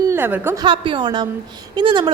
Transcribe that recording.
എല്ലാവർക്കും ഹാപ്പി ഓണം. ഇന്ന് നമ്മൾ